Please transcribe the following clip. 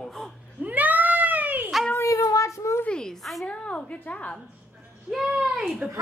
Nice! I don't even watch movies. I know. Good job. Yay! The